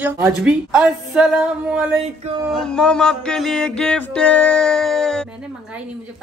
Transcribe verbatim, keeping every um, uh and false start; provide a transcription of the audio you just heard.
आज भी। अस्सलाम वालेकुम मॉम, आपके लिए गिफ्ट है। मैंने मंगाई नहीं, मुझे।